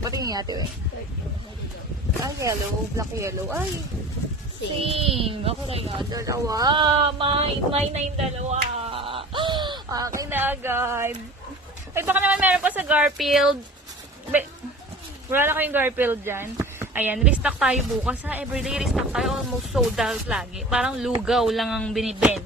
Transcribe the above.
Pati yung ate, eh. Ay, yellow. Black yellow. Ay. Same. Ako na yung dalawa. Mine. Mine na yung dalawa. Akin na agad. Ay, baka naman meron pa sa Garfield. Wala na kayong Garfield dyan. Ayan, restock tayo bukas ha. Everyday restock tayo. Almost sold out lagi. Parang lugaw lang ang binibenta.